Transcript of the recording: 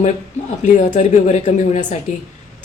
आपली चरबी वगैरे कमी होण्यासाठी.